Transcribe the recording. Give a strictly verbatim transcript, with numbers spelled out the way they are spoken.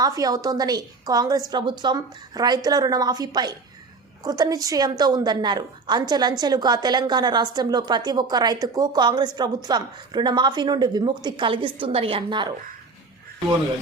మాఫీ అవుతోందని, కాంగ్రెస్ ప్రభుత్వం రైతుల రుణమాఫీపై కృతనిశ్చయంతో ఉందన్నారు. అంచెలంచెలుగా తెలంగాణ రాష్ట్రంలో ప్రతి ఒక్క రైతుకు కాంగ్రెస్ ప్రభుత్వం రుణమాఫీ నుండి విముక్తి కలిగిస్తుందని అన్నారు.